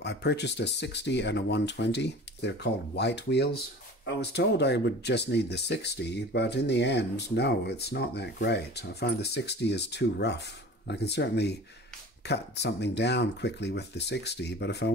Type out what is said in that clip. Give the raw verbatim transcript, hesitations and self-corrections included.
I purchased a sixty and a one twenty. They're called white wheels. I was told I would just need the sixty, but in the end, no, it's not that great. I find the sixty is too rough. I can certainly cut something down quickly with the sixty, but if I